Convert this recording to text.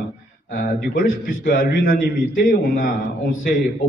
du collège, puisque à l'unanimité, on s'est